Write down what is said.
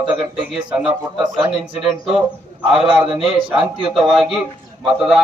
ಮತಗಟ್ಟೆಗೆ ಸಣ್ಣ ಪುಟ್ಟ ಸಣ್ಣ ಇನ್ಸಿಡೆಂಟು ಆಗಲಾರ್ದನೆ ಶಾಂತಿಯುತವಾಗಿ ಮತದಾನ.